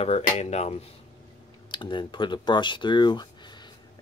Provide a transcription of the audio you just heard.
And then put the brush through.